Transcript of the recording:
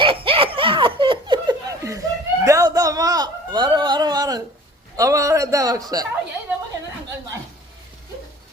দাও দাও মা, মারো মারো মারো, আমার দাও একটা।